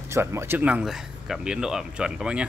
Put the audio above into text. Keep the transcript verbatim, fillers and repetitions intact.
Chuẩn mọi chức năng rồi, cảm biến độ ẩm chuẩn các bác nhé.